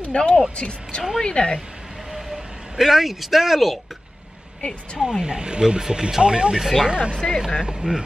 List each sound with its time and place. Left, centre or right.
0.1 s speech: left
2.1 s vehicle: centre
5.2 s speech: right
6.5 s speech: centre
6.9 s speech: right
7.2 s speech: centre
7.8 s speech: right